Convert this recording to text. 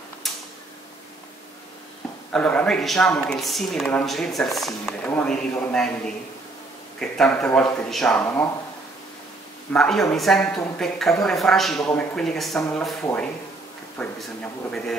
Allora, noi diciamo che il simile evangelizza il simile, è uno dei ritornelli che tante volte diciamo, no? Ma io mi sento un peccatore fracico come quelli che stanno là fuori? Che poi bisogna pure vedere.